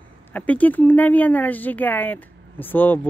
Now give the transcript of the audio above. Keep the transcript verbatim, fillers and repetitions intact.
Аппетит мгновенно разжигает. Слава богу.